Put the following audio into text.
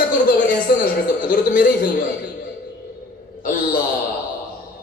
করবো, আবার এহসান আসবে করতে, তোরে তো মেরেই ফেলবো আমি। আল্লাহ।